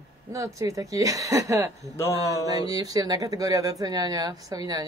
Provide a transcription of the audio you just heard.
No, czyli taki No, najmniej przyjemna kategoria do oceniania, wspominania.